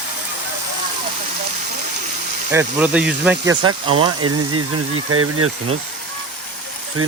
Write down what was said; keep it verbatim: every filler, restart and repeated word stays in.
Evet, burada yüzmek yasak ama elinizi yüzünüzü yıkayabiliyorsunuz. Suyun